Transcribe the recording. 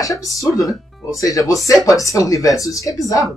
Acho absurdo, né? Ou seja, você pode ser um universo, isso que é bizarro.